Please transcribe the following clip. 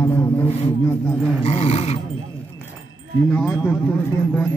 Nim no ob tug txiv nyuj thiaj nqua.